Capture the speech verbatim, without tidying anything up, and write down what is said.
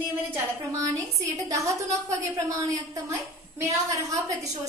වෙන ජල ප්‍රමාණයෙන් සියයට දහතුනක් වගේ ප්‍රමාණයක් තමයි මෙයා හරහා ප්‍රතිශෝෂණය.